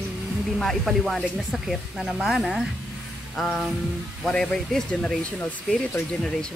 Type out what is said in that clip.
Hindi maipaliwanag na sakit na naman, whatever it is, generational spirit or generational